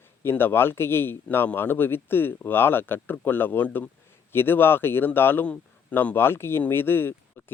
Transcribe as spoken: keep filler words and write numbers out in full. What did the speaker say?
இந்த வாழ்க்கையை நாம் அனுபவித்து வாழ கற்றுக்கொள்ள வேண்டும். எதுவாக இருந்தாலும் நம் வாழ்க்கையின் மீது.